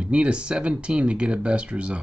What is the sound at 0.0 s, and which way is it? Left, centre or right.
Speech, right.